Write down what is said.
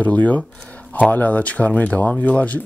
Çıkarılıyor. Hala da çıkarmaya devam ediyorlar.